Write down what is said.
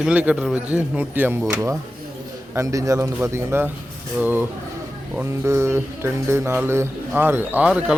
சிமிலி cutter வச்சு 150 ரூபா. And இஞ்சால வந்து பார்த்தீங்கன்னா 1 2 4 6 6 கலர்.